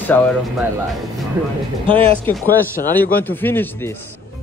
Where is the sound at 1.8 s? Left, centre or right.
Centre.